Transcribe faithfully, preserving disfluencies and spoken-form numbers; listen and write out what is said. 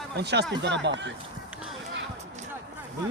Он сейчас тут дорабатывает.